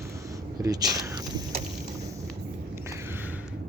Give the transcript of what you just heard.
Річ.